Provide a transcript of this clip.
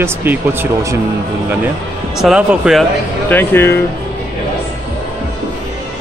PSP 고치러 오신 분 같네요. Salamat po, kuya. Thank you.